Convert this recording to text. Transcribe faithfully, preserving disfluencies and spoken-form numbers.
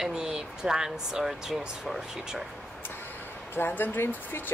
Any plans or dreams for future? Plans and dreams for future.